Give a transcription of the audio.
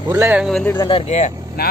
உருளைக்கிழங்கு வெந்துட்டு தான்டா இருக்கு.